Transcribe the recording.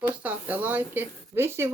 Поставте лайки. Висівайте.